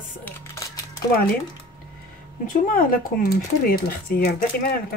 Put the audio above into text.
طوالين. نتوما لكم حرية الاختيار، دائما أنا.